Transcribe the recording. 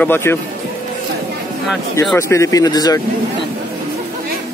What about you? Your first Filipino dessert.